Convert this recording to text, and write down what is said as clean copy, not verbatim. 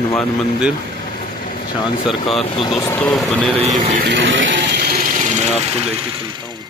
हनुमान मंदिर चांद सरकार। तो दोस्तों बने रहिए वीडियो में, मैं आपको लेके चलता हूँ।